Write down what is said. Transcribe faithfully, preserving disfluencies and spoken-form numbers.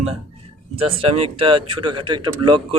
না, জাস্ট আমি একটা ছোটোখাটো একটা ব্লগ।